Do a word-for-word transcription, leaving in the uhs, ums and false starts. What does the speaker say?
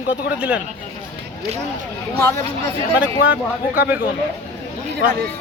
কত করে দিলেন? মানে কুয়া পোকা বেগুন।